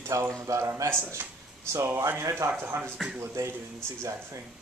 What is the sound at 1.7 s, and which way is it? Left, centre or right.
Speech, right.